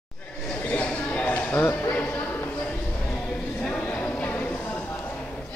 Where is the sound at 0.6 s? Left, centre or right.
Centre.